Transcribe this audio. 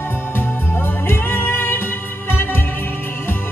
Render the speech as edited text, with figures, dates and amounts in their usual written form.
오늘 밤이.